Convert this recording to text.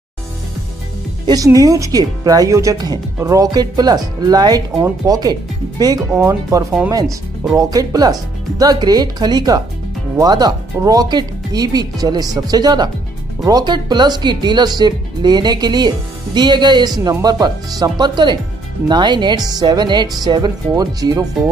इस न्यूज के प्रायोजक हैं Rocket Plus, light on pocket, big on performance. Rocket Plus, the great Khali का वादा, रॉकेट ईवी चले सबसे ज्यादा। रॉकेट प्लस की डीलरशिप लेने के लिए दिए गए इस नंबर पर संपर्क करें 98787404।